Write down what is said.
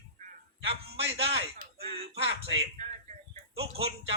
จำไม่ได้คือภาคเศษ ทุกคนจำ